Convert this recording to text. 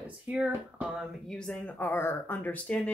Here, using our understanding.